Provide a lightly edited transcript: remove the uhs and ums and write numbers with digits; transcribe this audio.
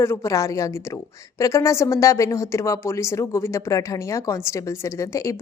ಪರಾರಿಯಾಗಿದ್ದರು. ಪ್ರಕರಣ ಸಂಬಂಧ ಬೆನ್ನು ಹತ್ತಿರುವ ಪೊಲೀಸರು ಗೋವಿಂದಪುರ ಠಾಣೆಯ ಕಾನ್ಸ್ಟೇಬಲ್ ಸೇರಿದಂತೆ.